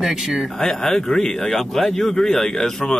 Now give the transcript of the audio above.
Next year. I agree. Like, I'm glad you agree. Like, as from